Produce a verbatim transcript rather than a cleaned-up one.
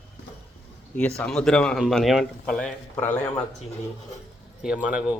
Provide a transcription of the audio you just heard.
ఇక సముద్రం మన ఏమంటారు, ప్రళయం ప్రళయం వచ్చింది. ఇక మనకు.